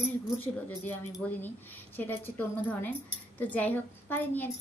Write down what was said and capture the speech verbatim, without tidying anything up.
জিনিস ঘুরছিল, যদিও আমি বলিনি, সেটা হচ্ছে একটু অন্য ধরনের। তো যাই হোক, পারিনি আর কি।